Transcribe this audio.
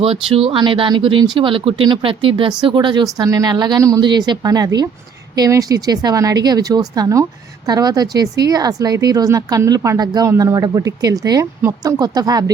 ఇవ్వచ్చు అనే దాని గురించి వాళ్ళు కుట్టిన ప్రతి డ్రెస్ కూడా చూస్తాను. నేను వెళ్ళగానే ముందు చేసే పని అది. ఏమేమి స్టిచ్ చేసావని అడిగి అవి చూస్తాను. తర్వాత వచ్చేసి అసలు అయితే ఈరోజు నాకు కన్నుల పండగగా ఉందన్నమాట. బొటిక్కి వెళ్తే మొత్తం కొత్త ఫ్యాబ్రిక్.